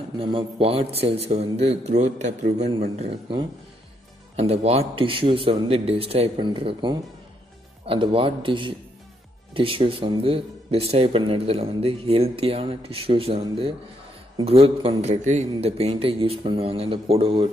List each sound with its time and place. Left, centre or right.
0.2 s speech: right